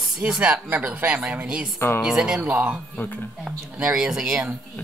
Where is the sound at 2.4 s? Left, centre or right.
Right.